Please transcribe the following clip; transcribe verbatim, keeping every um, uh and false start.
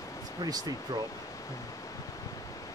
It's a pretty steep drop.